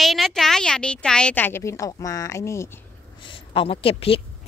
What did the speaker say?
นะจ๊ะอย่าดีใจจ้ะยายพินออกมาไอ้นี่ ออกมาเก็บพริก